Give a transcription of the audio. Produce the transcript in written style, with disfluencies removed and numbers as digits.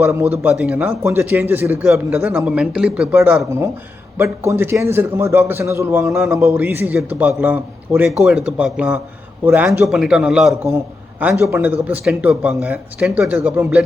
வரும்போது பார்த்தீங்கன்னா கொஞ்சம் சேஞ்சஸ் இருக்குது அப்படின்றத நம்ம மென்டலி ப்ரிப்பேர்டாக இருக்கணும். பட் கொஞ்சம் சேஞ்சஸ் இருக்கும்போது டாக்டர்ஸ் என்ன சொல்லுவாங்கன்னா, நம்ம ஒரு இசிஜி எடுத்து பார்க்கலாம், ஒரு எக்கோ எடுத்து பார்க்கலாம், ஒரு ஆன்ஜியோ பண்ணிட்டா நல்லாயிருக்கும். ஆன்ஜியோ பண்ணதுக்கப்புறம் ஸ்டென்ட் வைப்பாங்க. ஸ்டென்ட் வச்சதுக்கப்புறம் பிளட்